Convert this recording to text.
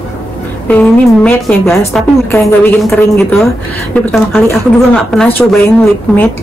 Dan ini matte ya guys, tapi kayak nggak bikin kering gitu. Ini pertama kali aku juga nggak pernah cobain lip matte.